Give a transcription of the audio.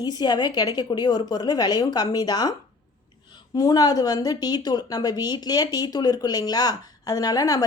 ஈஸியாகவே கிடைக்கக்கூடிய ஒரு பொருள், விலையும் கம்மி தான். மூணாவது வந்து டீ தூள். நம்ம வீட்லேயே டீ தூள் இருக்கும் இல்லைங்களா, அதனால நம்ம